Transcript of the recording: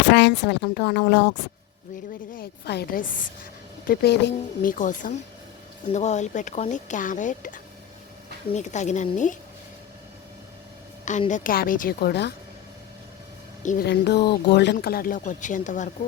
Friends, welcome to Anu vlogs. వేడివేడిగా egg fried rice preparing మీకోసం. ముందుగా oil పెట్టుకొని క్యారెట్ మీకు తగినన్ని అండ్ క్యాబేజీ కూడా, ఇవి రెండు గోల్డెన్ కలర్లోకి వచ్చేంత వరకు.